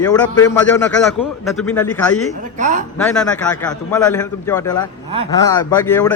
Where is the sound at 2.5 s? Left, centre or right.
Right.